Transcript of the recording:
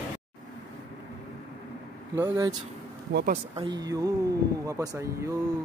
ल गाइज, वापस आइयो, वापस आइयो।